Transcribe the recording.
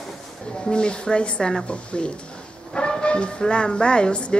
Nimefurahi sana kwa kweli, ni furaha ambayo.